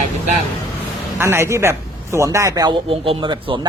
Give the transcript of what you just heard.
ผิดด้าน อันไหนที่แบบสวมได้ไปเอาวงกลมมาแบบสวมได้